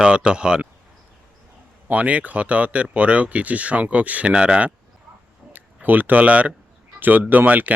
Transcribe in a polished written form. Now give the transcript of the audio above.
হতাহত হন। অনেক হতাহতের পরেও কিছু সংখ্যক সেনারা ফুলতলার 14 মাইল।